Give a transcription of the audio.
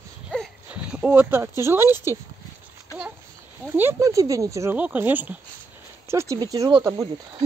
Вот так. Тяжело нести? Нет. Нет, ну тебе не тяжело, конечно. Чего ж тебе тяжело-то будет?